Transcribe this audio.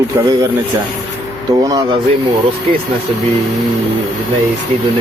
Трубка вивернеться, то вона за зиму розкисне собі і від неї сліду не.